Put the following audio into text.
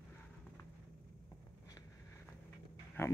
Not